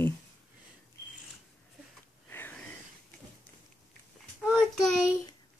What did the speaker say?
Okay.